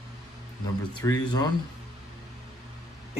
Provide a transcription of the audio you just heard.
Number 3 is on.